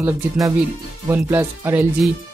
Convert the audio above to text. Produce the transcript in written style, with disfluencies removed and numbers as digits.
मतलब जितना भी वन प्लस और LG।